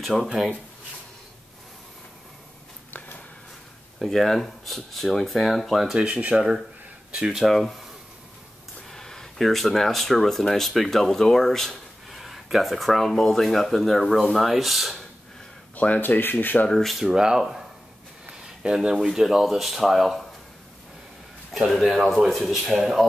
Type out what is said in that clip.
Two-tone paint. Again, ceiling fan, plantation shutter, two-tone. Here's the master with the nice big double doors. Got the crown molding up in there real nice. Plantation shutters throughout. And then we did all this tile. Cut it in all the way through this pad.